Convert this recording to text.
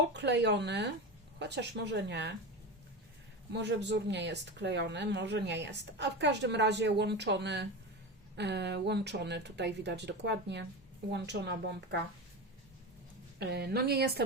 Oklejony, chociaż może nie. Może wzór nie jest klejony, może nie jest. A w każdym razie łączony, tutaj widać dokładnie, łączona bombka. No nie jestem